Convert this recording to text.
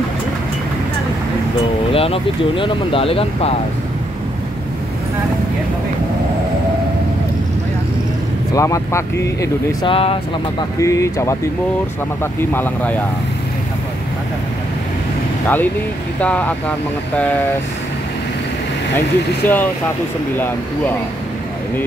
Loh, lek ono videone ono mendale kan pas. Selamat pagi Indonesia, selamat pagi Jawa Timur, selamat pagi Malang Raya. Kali ini kita akan mengetes engine diesel 192. Nah, ini.